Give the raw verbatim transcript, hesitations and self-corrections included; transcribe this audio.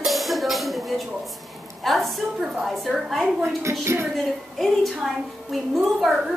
To those individuals. As supervisor, I am going to ensure that if any time we move our